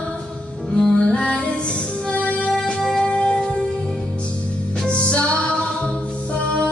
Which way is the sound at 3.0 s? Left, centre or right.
Centre.